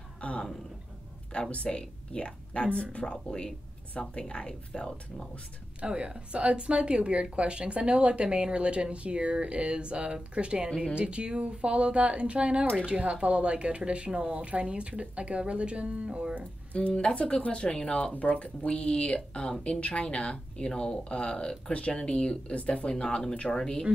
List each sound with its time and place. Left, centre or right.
0.2 s a sound: left
1.5 s speech: left
5.8 s a woman's voice: right
16.7 s speech: left
23.0 s speech: centre